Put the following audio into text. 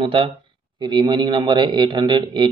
होता। फिर remaining number है 808।